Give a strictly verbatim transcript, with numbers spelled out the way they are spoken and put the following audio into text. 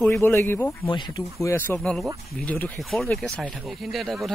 কৰিব লাগিব, মই সেইটো কৈ আছোঁ আপোনালোকক। ভিডিঅ'টো শেষৰলৈকে চাই থাকক। এইখিনিতে এটা কথা।